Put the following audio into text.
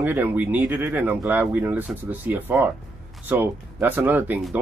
It and we needed it, and I'm glad we didn't listen to the CFR. So that's another thing.